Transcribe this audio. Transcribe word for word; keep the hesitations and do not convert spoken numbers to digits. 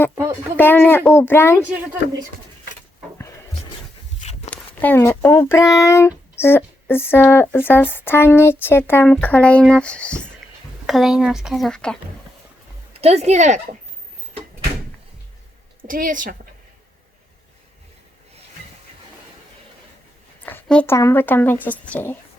Po, Pełne ubrań. Powiem ci, że to jest blisko. Pełny ubrań. Z, z, zostaniecie tam kolejna, ws- kolejna wskazówka. To jest niedaleko. To nie jest szafa. Nie tam, bo tam będzie strych.